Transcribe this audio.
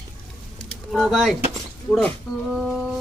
উড়ো ভাই, উড়ো।